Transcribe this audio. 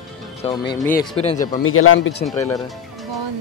So మీ experience చెప్పండి, మీకు ఎలా అనిపించింది ట్రైలర్? బాగుంది.